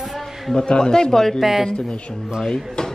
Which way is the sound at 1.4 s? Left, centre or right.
Centre.